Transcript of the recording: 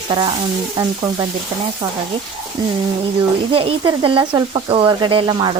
ಥರ ಅಂದ್ಕೊಂಡು ಬಂದಿರ್ತಾನೆ. ಸೊ ಹಾಗಾಗಿ ಇದು ಇದೇ ಈ ಥರದ್ದೆಲ್ಲ ಸ್ವಲ್ಪ ಹೊರ್ಗಡೆ ಎಲ್ಲ ಮಾಡೋದು.